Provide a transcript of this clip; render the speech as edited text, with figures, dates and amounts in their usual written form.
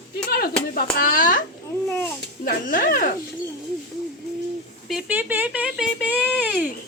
কি করো তুমি পাপা? নান্না পিপি পিপি পিপি।